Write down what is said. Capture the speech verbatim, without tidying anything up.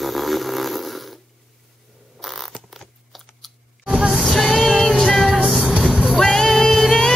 Strangers waiting.